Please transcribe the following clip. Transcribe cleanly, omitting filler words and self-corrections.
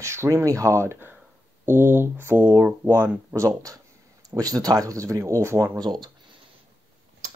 Extremely hard, all for one result, which is the title of this video, all for one result.